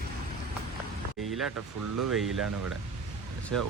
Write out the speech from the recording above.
വെയിലാട്ടോ, full വെയിലാണ് ഇവിടെ. പക്ഷെ.